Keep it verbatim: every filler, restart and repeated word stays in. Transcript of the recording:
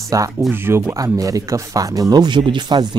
O jogo American Farm, o novo jogo de fazenda.